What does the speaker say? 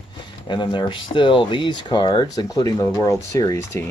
And then there are still these cards, including the World Series team.